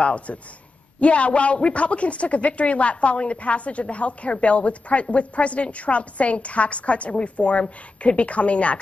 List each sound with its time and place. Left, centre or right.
0.0 s a man's voice: left